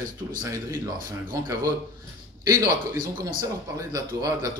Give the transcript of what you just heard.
Tout le Sanhedrin leur a fait un grand kavod. Et ils ont commencé à leur parler de la Torah, de la